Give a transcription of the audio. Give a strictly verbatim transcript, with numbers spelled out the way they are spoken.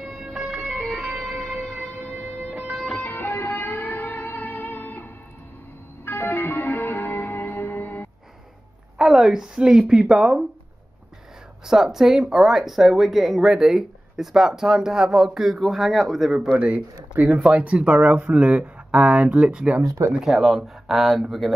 Hello, sleepy bum. What's up, team? All right, so we're getting ready. It's about time to have our Google Hangout with everybody. Been invited by Ralph and Lou, and literally I'm just putting the kettle on and we're gonna